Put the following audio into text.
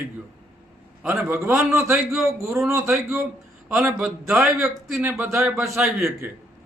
ગયો અને ભગવાનનો થઈ ગયો, ગુરુનો થઈ ગયો અને બધાય વ્યક્તિને બધાય બસાવી શકે.